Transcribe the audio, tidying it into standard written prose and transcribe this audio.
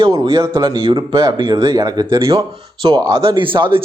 ஒரு உயரத்தில் நீ இருப்ப அப்படிங்கிறது எனக்கு தெரியும். ஸோ அதை நீ சாதிச்சு.